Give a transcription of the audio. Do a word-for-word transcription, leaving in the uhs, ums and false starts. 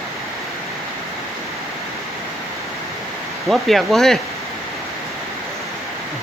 หัวเปียกบ่เฮ้ย